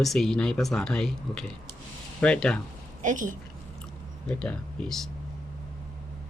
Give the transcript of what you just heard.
สีในภาษาไทย โอเค Write down. Okay. Write down, please.